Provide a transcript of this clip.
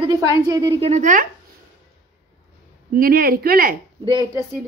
Define ചെയ്തിരിക്കുന്നത് ഇങ്ങനെയായിരിക്കും അല്ലേ? ഗ്രേറ്റസ്റ്റ്.